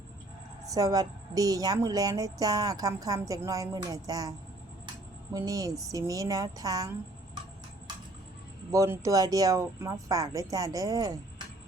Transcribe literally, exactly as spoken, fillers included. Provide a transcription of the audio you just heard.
สวัสดียามมื้อแลงเด้อจ้าค่ำๆจักหน่อยมื้อเนี่ยจ้า มื้อนี้สิมีแนวทาง บนตัวเดียวมาฝากเด้อจ้าเด้อ